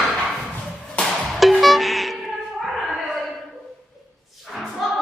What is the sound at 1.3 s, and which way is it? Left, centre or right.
Music, centre.